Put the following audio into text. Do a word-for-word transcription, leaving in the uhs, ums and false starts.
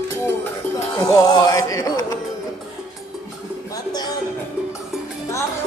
Woi. Paten.